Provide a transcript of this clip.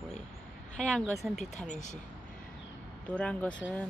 하얀 것은 비타민C, 노란 것은